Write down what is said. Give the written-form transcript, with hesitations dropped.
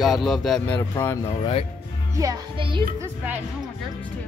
God love that Meta Prime though, right? Yeah, they used this bat in Home Run Derbies too.